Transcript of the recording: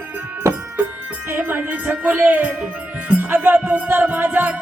हे माझे छकुले, अगं तू तर माझ्या.